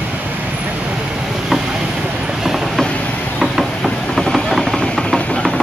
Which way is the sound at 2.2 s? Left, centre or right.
Centre.